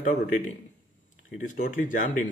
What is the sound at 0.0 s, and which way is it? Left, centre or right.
Speech, left.